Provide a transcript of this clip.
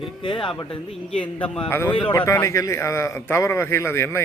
இருக்கு. பட் வந்து இங்கே இந்த அது வந்து பொட்டானிக்கலி தாவர வகையில் அது என்ன?